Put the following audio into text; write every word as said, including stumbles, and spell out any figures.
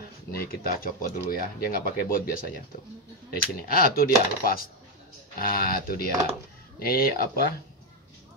Ini kita copot dulu ya. Dia nggak pakai baut biasanya tuh. Dari sini. Ah, tuh dia lepas. Ah, tuh dia. Ini apa?